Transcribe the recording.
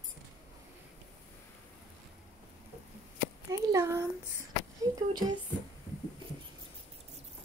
Hey Lance. Hey gorgeous.